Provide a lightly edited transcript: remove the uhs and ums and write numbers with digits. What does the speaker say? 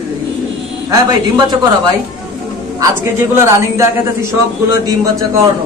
হ্যাঁ ভাই, ডিম বাচ্চা করা ভাই। আজকে যেগুলো রানিং দেখাতেছি সবগুলো ডিম বাচ্চা করানো।